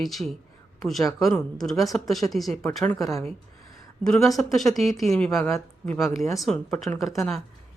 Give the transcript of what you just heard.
देवीची पूजा करून दुर्गा सप्तशतीचे पठण करावे. दुर्गा सप्तशती तीन विभागात विभागली असून पठण करताना.